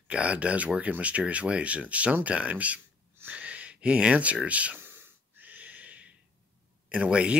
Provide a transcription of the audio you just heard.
God does work in mysterious ways, and sometimes he answers in a way he